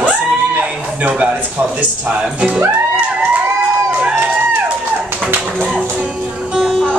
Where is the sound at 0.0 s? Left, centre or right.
Right.